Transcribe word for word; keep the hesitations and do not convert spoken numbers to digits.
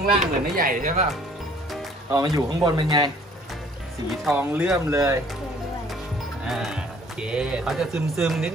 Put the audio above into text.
ข้างล่างเหมือนไม่ใหญ่ใช่ป่ะ พอมาอยู่ข้างบนเป็นไง สีทองเลื่อมเลย อ่าโอเคเขาจะซึมๆนิด